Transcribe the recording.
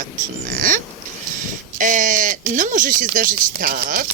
No może się zdarzyć tak,